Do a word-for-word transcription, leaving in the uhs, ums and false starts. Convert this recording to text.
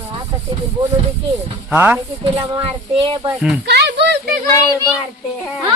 आता तिने बोलू दे की. हा. कशी तिला मारते बस. हम्म. काय बोलते? लय मारते हा.